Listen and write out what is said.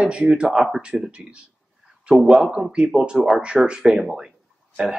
You to opportunities to welcome people to our church family and